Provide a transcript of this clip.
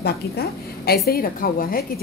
बाकी का ऐसे ही रखा हुआ है कि।